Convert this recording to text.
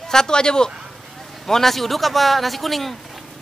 Satu aja, Bu. Mau nasi uduk apa nasi kuning?